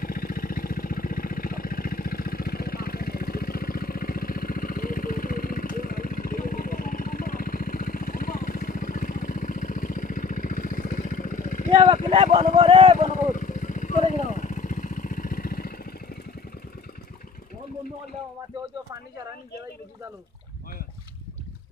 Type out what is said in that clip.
এ বাকিলে বন্ধ করে, বন্ধ কর। করে দিলাম। ফোন বন্ধ করলে আমার ওই যে পানি সারা নিচে যাইব, জানো।